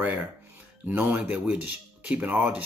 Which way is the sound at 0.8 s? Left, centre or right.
Right.